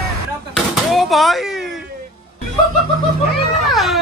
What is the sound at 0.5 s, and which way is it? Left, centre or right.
Gunshot, centre.